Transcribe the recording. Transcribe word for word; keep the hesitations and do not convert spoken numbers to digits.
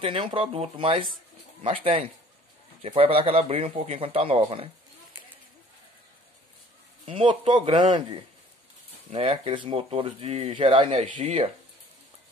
Tem nenhum produto, mas, mas tem. Você pode pegar que ela brilha um pouquinho quando tá nova, né? Motor grande, né? Aqueles motores de gerar energia.